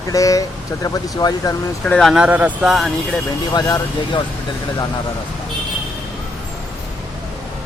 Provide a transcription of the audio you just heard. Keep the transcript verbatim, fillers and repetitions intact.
इकडे छत्रपती शिवाजी टर्मिनसकडे जाणारा रस्ता आणि इकडे भेंडी बाजार जे जे हॉस्पिटलकडे जाणारा रस्ता.